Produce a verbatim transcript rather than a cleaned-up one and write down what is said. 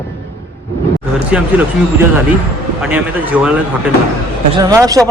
घरची आमची लक्ष्मीपूजा झाली आणि आम्ही आता जेवायला हॉटेलला. लक्ष लक्ष. आपण.